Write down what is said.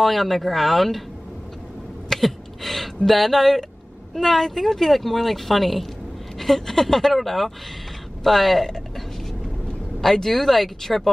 Falling on the ground. Then I think it would be like more like funny. I don't know. But I do like trip.